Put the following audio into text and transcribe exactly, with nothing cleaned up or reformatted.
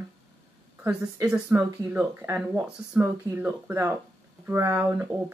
Because this is a smoky look, and what's a smoky look without brown or